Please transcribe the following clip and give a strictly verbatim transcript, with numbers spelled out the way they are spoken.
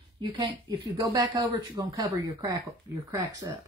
You can't, if you go back over it, you're gonna cover your crack, your cracks up.